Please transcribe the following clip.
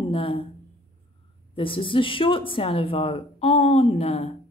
This is the short sound of O, on.